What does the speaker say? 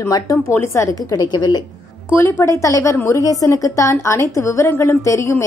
மட்டும் போலீசாருக்கு கிடைக்கவில்லை. கூலிப்படை தலைவர் முருகேசனுக்குத்தான் அனைத்து விவரங்களும் தெரியும்.